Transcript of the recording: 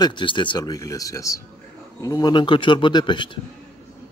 Tristețea lui Iglesias. Nu mănâncă ciorbă de pește.